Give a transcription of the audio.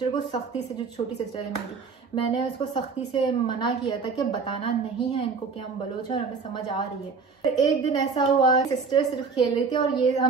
को सख्ती से, जो छोटी सिस्टर है मेरी, मैंने उसको सख्ती से मना किया था कि बताना नहीं है इनको कि हम बलोच हैं और हमें समझ आ रही है। एक दिन ऐसा हुआ, सिस्टर सिर्फ खेल रही थी और ये हम।